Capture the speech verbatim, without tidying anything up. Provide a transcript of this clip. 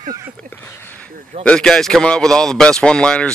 This guy's coming up with all the best one-liners.